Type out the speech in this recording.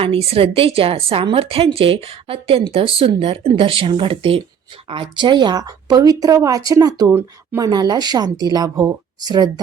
आणि श्रद्धेच्या सामर्थ्यांचे अत्यंत सुंदर दर्शन घडते. आजच्या या पवित्र वाचनातून मनाला शांती लाभो, श्रद्धा.